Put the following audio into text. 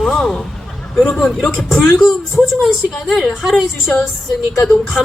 여러분 이렇게 불금 소중한 시간을 할애해 주셨으니까 너무.